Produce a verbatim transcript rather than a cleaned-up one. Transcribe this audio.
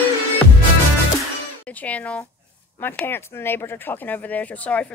The channel. My parents and the neighbors are talking over there, so sorry for